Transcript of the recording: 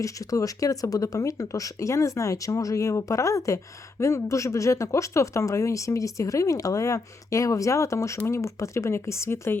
Більш чутлива шкіра, це буде помітно, тож я не знаю, чи можу я його порадити. Він дуже бюджетно коштував, там в районі 70 гривень, але я його взяла, тому що мені був потрібен якийсь світлий.